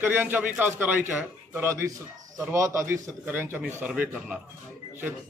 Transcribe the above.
शेतकऱ्यांचा विकास करायचा आहे तर सर्वात आधी शेतकऱ्यांचा मी सर्वे करणार.